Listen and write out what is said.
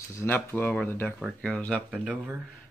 This is an upflow where the ductwork goes up and over.